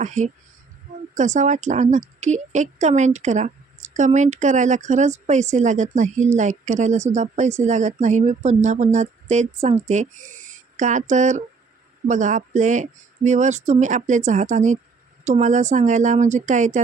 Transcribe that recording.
आहे. कसा वाटला नक्की एक कमेंट करा. कमेंट करायला खरंच पैसे लागत नाही, लाईक करायलासुद्धा पैसे लागत नाही. मी पुन्हा पुन्हा तेच सांगते का तर बघा, आपले व्ह्युअर्स तुम्ही आपलेच आहात आणि तुम्हाला सांगायला म्हणजे काय त्या.